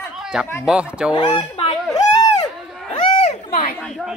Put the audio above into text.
ចាប់បោះចូល។